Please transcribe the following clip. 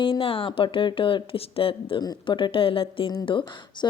ಇನ್ನು potato ಟ್ವಿಸ್ಟರ್ದು potato ಎಲ್ಲ ತಿಂದು. ಸೊ.